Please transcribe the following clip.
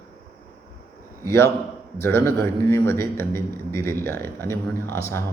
या जडणघडणीमध्ये त्यांनी दिलेले आहेत. आणि म्हणून असा हा.